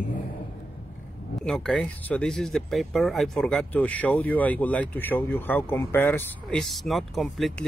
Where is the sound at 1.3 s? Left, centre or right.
Centre.